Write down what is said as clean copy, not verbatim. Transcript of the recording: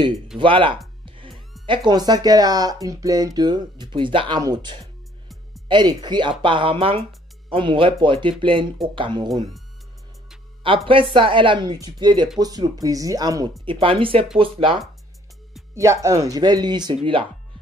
Voilà. Elle constate qu'elle a une plainte du président Amot. Elle écrit apparemment on m'aurait porté plainte au Cameroun. Après ça, elle a multiplié des posts sur le président Amot. Et parmi ces posts-là, il y a un, je vais lire celui-là.